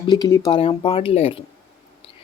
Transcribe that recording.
Publicly പറയാൻ പാടില്ലായിരുന്നു.